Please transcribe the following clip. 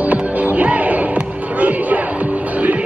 Hey,